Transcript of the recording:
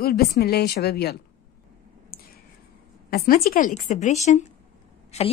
نقول بسم الله يا شباب، يلا. Mathematical expression.